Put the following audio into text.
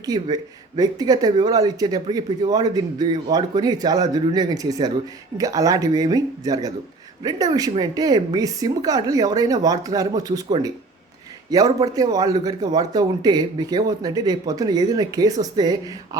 వ్యక్తిగత వివరాలు ఇచ్చేటప్పటికి ప్రతివాడు దీన్ని వాడుకొని చాలా దుర్వినియోగం చేశారు. ఇంకా అలాంటివి ఏమీ జరగదు. రెండో విషయం ఏంటంటే, మీ సిమ్ కార్డులు ఎవరైనా వాడుతున్నారేమో చూసుకోండి. ఎవరు పడితే వాళ్ళు కనుక వాడుతూ ఉంటే మీకు ఏమవుతుందంటే, రేపు పొద్దున ఏదైనా కేసు వస్తే.